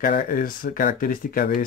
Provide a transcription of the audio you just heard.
Es característica de